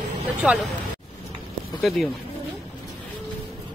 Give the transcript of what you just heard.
তো চলো। ওকে দিও না।